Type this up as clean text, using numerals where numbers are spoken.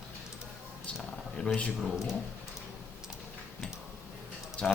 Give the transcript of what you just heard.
자, 이런 식으로. 네. 자,